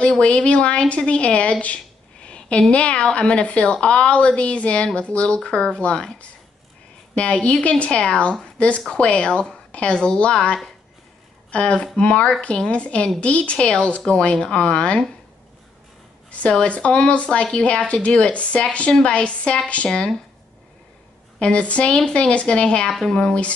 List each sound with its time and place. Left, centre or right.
0.2 s a woman's voice: left
2.2 s a sound: left
2.7 s a woman's voice: left
16.3 s a sound: left
16.6 s a woman's voice: left
21.4 s a woman's voice: left
22.8 s a woman's voice: centre